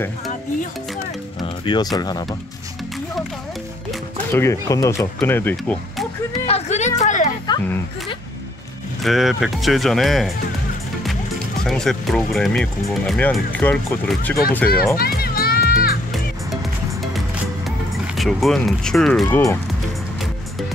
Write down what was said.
아, 리허설. 리허설 하나 봐. 리허설. 저기 건너서 그네도 있고. 그네. 아, 그네 탈래. 그네? 대백제전에 상세 프로그램이 궁금하면 QR코드를 찍어보세요. 이쪽은 출구.